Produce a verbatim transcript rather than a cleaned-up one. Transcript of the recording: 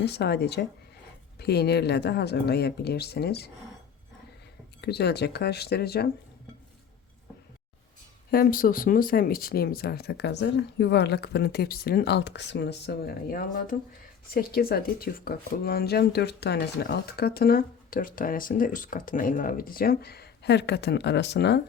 Sadece peynirle de hazırlayabilirsiniz. Güzelce karıştıracağım. Hem sosumuz hem içliğimiz artık hazır. Yuvarlak fırın tepsisinin alt kısmını sıvı yağ yağladım. sekiz adet yufka kullanacağım. dört tanesini alt katına, dört tanesini de üst katına ilave edeceğim. Her katın arasına.